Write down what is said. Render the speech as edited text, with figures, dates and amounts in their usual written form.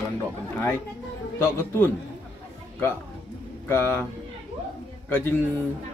Langdoh kynthai. Toh katun ka jing.